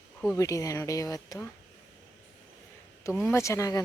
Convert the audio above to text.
ಹೂ ಬಿಟ್ಟಿದೆ ನೋಡಿ ಇವತ್ತು, ತುಂಬ ಚೆನ್ನಾಗಿ.